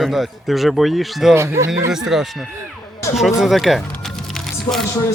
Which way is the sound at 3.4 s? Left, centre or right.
Centre.